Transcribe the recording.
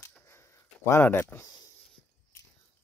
Quá là đẹp.